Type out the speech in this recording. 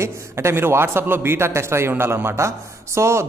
అంటే మీరు వాట్సాప్లో బీటా టెస్టర్ అయ్యి ఉండాలన్నమాట. సో.